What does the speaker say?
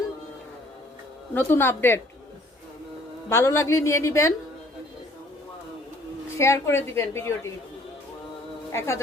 নতুন আপডেট, ভালো লাগলে নিয়ে নিবেন, শেয়ার করে দিবেন ভিডিওটি। 1000।